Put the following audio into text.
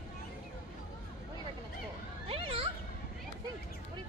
What do you reckon it's for? I don't know. I think. What do you